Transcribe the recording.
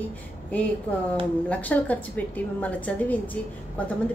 ఈ లక్షలు ఖర్చు పెట్టి మిమ్మల్ని చదివించి కొంతమంది.